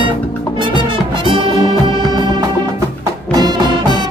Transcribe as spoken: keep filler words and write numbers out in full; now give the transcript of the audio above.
(no speech)